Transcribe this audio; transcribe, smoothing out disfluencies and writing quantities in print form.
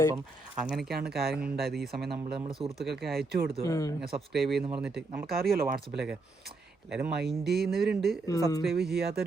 അപ്പം അങ്ങനെയൊക്കെയാണ് കാര്യങ്ങളുണ്ടായത്. ഈ സമയം നമ്മൾ നമ്മുടെ സുഹൃത്തുക്കൾക്ക് അയച്ചു കൊടുത്തു, സബ്സ്ക്രൈബ് ചെയ്യുന്ന പറഞ്ഞിട്ട്. നമുക്കറിയാലോ വാട്സപ്പിലൊക്കെ എല്ലാവരും മൈൻഡ് ചെയ്യുന്നവരുണ്ട്, സബ്സ്ക്രൈബ് ചെയ്യാത്തവരുണ്ട്.